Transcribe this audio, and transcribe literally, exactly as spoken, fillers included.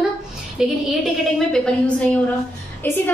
ना, लेकिन e ticketing में पेपर यूज नहीं हो रहा। इसी तरह।